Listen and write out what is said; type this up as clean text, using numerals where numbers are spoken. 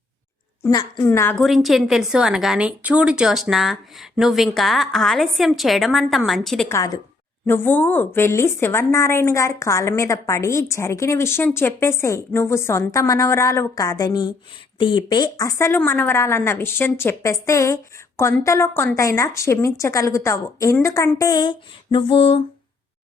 నా గురించి ఏం తెలుసు అనగానే, చూడు జ్యోత్స్న, నువ్వింకా ఆలస్యం చేయడం అంత మంచిది కాదు. నువ్వు వెళ్ళి శివనారాయణ గారి కాళ్ళ మీద పడి జరిగిన విషయం చెప్పేసే. నువ్వు సొంత మనవరాలు కాదని, దీపే అసలు మనవరాలన్న విషయం చెప్పేస్తే కొంతలో కొంతైనా క్షమించగలుగుతావు. ఎందుకంటే నువ్వు